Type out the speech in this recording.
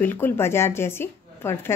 बिल्कुल बाजार जैसी परफेक्ट।